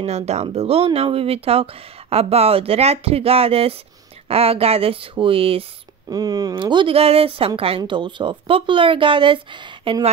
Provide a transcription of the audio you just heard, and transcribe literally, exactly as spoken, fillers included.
Down below. Now we will talk about Ratri goddess, a goddess who is mm, good goddess, some kind also of popular goddess, and one.